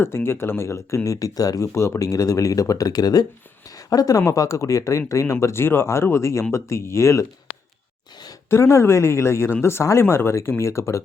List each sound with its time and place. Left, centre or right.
0.0 s speech: left
8.4 s speech: left